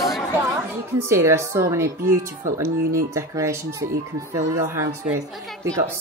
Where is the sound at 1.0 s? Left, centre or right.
Right.